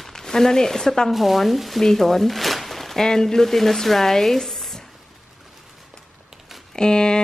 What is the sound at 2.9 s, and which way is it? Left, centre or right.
A woman's voice, centre.